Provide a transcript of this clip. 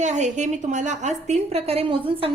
आहे हे मी तुम्हाला आज तीन प्रकारे मोजून सांगणार.